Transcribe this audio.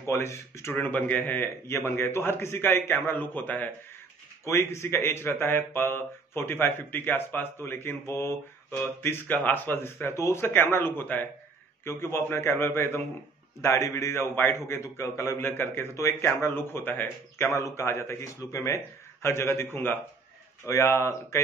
College student बन गए हैं, ये बन गए। तो हर किसी का एक कैमरा लुक होता है। कोई किसी का एज रहता है 45-50 के आसपास, तो लेकिन वो 30 का आसपास दिखता है, तो उसका कैमरा लुक होता है, क्योंकि वो अपना कैमरा पे एकदम दाढ़ी वीढ़ी वाइट हो गए तो कलर वलर करके, तो एक कैमरा लुक होता है, कैमरा लुक कहा जाता है कि इस लुक में मैं हर जगह दिखूंगा। या कई।